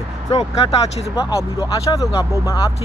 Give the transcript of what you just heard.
ဆိုတော့ကာတာခြေစစ်ပွဲအောင်ပြီးတော့အာရှဇုံကပုံမှန်အားဖြင့်